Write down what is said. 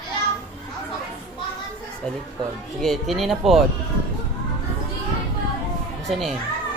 Sa likod. Sige, kini na pod. Unsa ni?